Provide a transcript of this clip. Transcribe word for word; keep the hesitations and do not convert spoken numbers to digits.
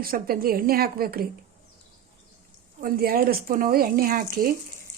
ಸ್ವಲ್ಪ ಅಂದ್ರೆ ಎಣ್ಣೆ ಹಾಕ್ಬೇಕ್ರಿ. ಒಂದು ಎರಡು ಸ್ಪೂನು ಎಣ್ಣೆ ಹಾಕಿ.